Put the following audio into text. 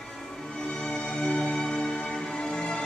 (no speech)